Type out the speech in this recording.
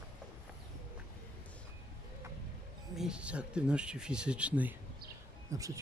Miejsce aktywności fizycznej naprzeciw.